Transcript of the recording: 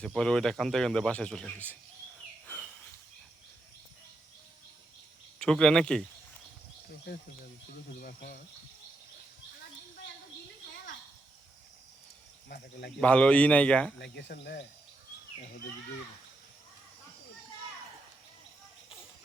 পরে ওইটা কান্দতে কান্দতে বাসায় চলে গেছে। ঠুকরে নাকি? ভালো ই নাই গা।